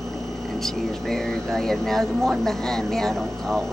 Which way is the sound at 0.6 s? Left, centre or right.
Centre.